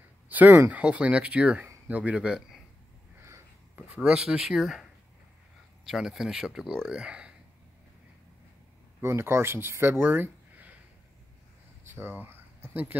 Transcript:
Soon, hopefully next year, they'll be the Vette. But for the rest of this year, trying to finish up the Gloria. Been in the car since February. So I think